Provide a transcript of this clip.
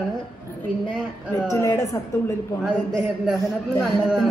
പിന്നെ വെറ്റിലയുടെ സത്ത് ഉള്ളിൽ പോകണം. അത് ദഹനത്തിന് നല്ലതാണ്.